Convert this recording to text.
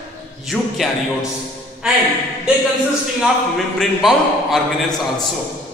Eukaryotes, and they consisting of membrane bound organelles also.